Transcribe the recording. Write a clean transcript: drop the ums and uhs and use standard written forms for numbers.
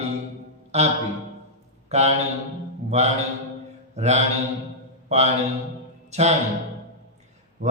આપી. કાણી, વાણી, રાણી, પાણી, છાણી.